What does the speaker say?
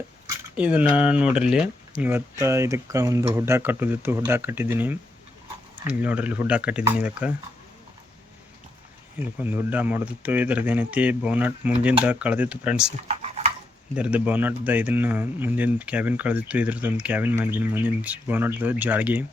ಇದನ್ನು ನೋಡ್ರಿ ಇಲ್ಲಿ, ಇವತ್ತು ಇದಕ್ಕೆ ಒಂದು ಹುಡ್ಡ ಕಟ್ಟೋದಿತ್ತು, ಹುಡ್ಡ ಕಟ್ಟಿದ್ದೀನಿ. ಇಲ್ಲಿ ನೋಡ್ರಿ, ಇಲ್ಲಿ ಹುಡ್ಡ ಕಟ್ಟಿದ್ದೀನಿ ಇದಕ್ಕೆ. ಇದಕ್ಕೊಂದು ಹುಡ್ಡ ಮಾಡೋದಿತ್ತು. ಇದ್ರದ್ದು ಏನೈತಿ, ಬೋನಟ್ ಮುಂದಿಂದ ಕಳೆದಿತ್ತು ಫ್ರೆಂಡ್ಸ್. ಇದ್ರದ್ದು ಬೋನಟ್ದ ಇದನ್ನು ಮುಂದಿನ ಕ್ಯಾಬಿನ್ ಕಳೆದಿತ್ತು. ಇದ್ರದ್ದು ಒಂದು ಕ್ಯಾಬಿನ್ ಮಾಡಿದ್ದೀನಿ ಮುಂದಿನ ಬೋನಟ್ದು ಜಾಳ್ಗಿ.